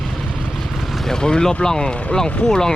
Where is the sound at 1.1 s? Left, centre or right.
Left.